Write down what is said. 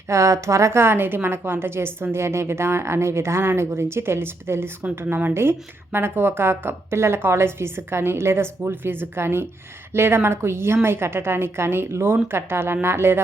త్వరగా అనేది మనకు అందజేస్తుంది అనే విధానాన్ని గురించి తెలుసుకుంటున్నామండి. మనకు ఒక పిల్లల కాలేజ్ ఫీజుకి కానీ, లేదా స్కూల్ ఫీజుకి కానీ, లేదా మనకు ఈఎంఐ కట్టడానికి కానీ, లోన్ కట్టాలన్నా, లేదా.